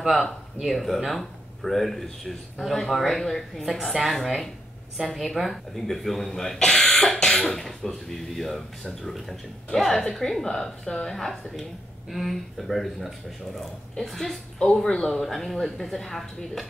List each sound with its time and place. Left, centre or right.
0.7 s speech: centre
14.6 s speech: centre
15.2 s speech: centre